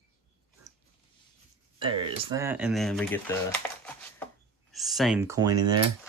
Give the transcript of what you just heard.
There is that, and then we get the same coin in there.